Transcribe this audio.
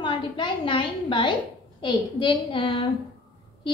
Multiply 9 by 8. Then